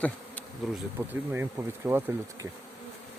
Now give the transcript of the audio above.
Друзі, потрібно їм повідкривати льотки.